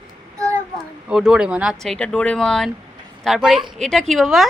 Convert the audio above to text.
ও Doraemon, আচ্ছা এটা Doraemon. তারপরে এটা কি বাবা?